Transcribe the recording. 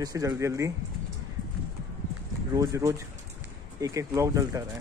जिससे जल्दी जल्दी रोज़ रोज़ एक एक ब्लॉग डलता रहे।